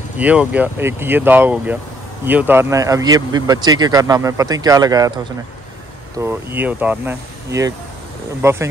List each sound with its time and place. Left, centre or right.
0.2 s speech: centre
6.1 s speech: centre